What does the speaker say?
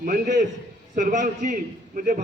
म्हणजेच सर्वांची म्हणजे.